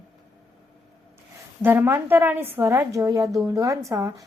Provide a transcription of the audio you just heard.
धर्मांतर आणि स्वराज्य या दोघांचा.